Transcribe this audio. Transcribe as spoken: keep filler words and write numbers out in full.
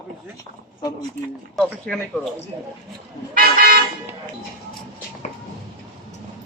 Sir, ওই যে office সেখানেই করো।